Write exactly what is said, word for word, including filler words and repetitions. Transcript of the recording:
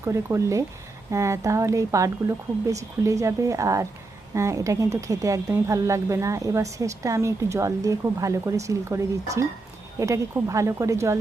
করে করলে তাহলে এই পাটগুলো খুব বেশি খুলে যাবে আর এটা কিন্তু খেতে একদমই ভালো লাগবে না। এবার শেষটা আমি একটু জল দিয়ে খুব ভালো করে সিল করে দিচ্ছি। এটাকে খুব ভালো করে জল।